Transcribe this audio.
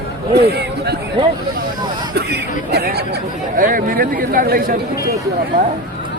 మీరు ఎందుకు ఇందాక లేచారు? కూర్చోవచ్చు అబ్బా.